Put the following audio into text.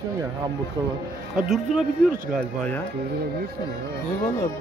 Ya hamburger. Ha, durdurabiliyoruz galiba ya. Durdurabilirsin ya. Eyvallah.